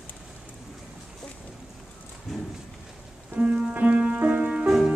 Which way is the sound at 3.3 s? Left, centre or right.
Right.